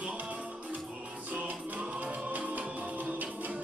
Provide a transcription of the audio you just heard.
God, awesome God.